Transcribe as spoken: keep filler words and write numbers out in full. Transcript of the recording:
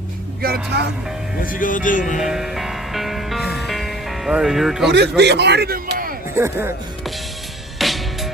You gotta top it. What you gonna do, man? All right, here it comes. Oh, this be harder than mine.